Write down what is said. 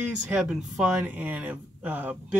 These have been fun and have been